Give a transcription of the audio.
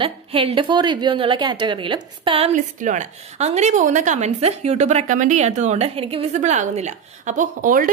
Held four review എന്നുള്ള കാറ്റഗറിയിലും spam ലിസ്റ്റിലുമാണ്. അങ്ങനെ പോകുന്ന comments YouTube recommend ചെയ്യാത്തതുകൊണ്ട് എനിക്ക് വിസിബിൾ ആകുന്നില്ല. അപ്പോൾ ഓൾഡ്